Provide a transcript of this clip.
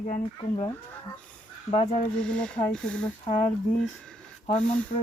Organic কুমড়া। বাজারে যেগুলো খাই সেগুলো সার, বিষ, হরমোন।